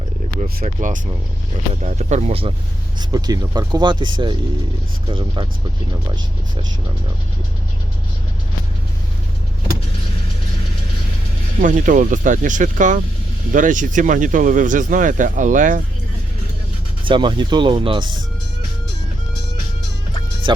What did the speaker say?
Якби все класно виглядає. Тепер можна спокійно паркуватися і, скажімо так, спокійно бачити все, що нам необхідно. Магнітола достатньо швидка. До речі, ці магнітоли ви вже знаєте, але ця магнітола у нас. Ця